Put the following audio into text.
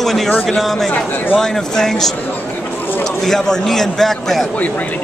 In the ergonomic line of things, we have our knee and back pad.